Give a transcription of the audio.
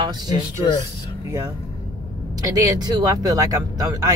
And stress. Yeah. And then too, I feel like I